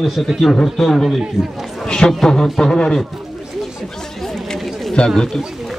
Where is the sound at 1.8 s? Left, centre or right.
Centre.